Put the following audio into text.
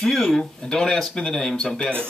Few, and don't ask me the names, I'm bad at